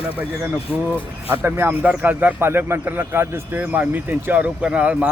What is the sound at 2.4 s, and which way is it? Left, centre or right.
Speech, right.